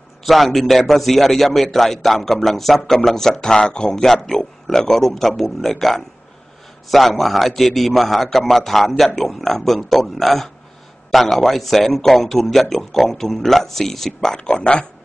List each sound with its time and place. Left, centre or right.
0.2 s a man's voice: centre